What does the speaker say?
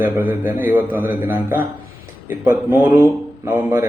ಬರೆದಿದ್ದೇನೆ. ಇವತ್ತು ಅಂದರೆ ದಿನಾಂಕ 23 ನವೆಂಬರ್.